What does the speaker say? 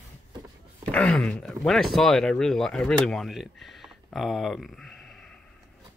When I saw it, I really wanted it.